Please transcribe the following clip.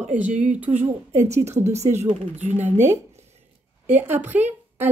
Et j'ai eu toujours un titre de séjour d'une année. Et après, à